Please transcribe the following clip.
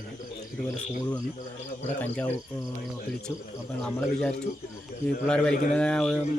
ഇതുപോലെ സ്കൂൾ വന്ന് ഇവിടെ കഞ്ചാവ് പിടിച്ചു. അപ്പോൾ നമ്മൾ വിചാരിച്ചു ഈ പിള്ളേർ വലിക്കുന്ന.